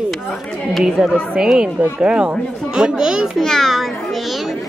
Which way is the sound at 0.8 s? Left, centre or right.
Centre.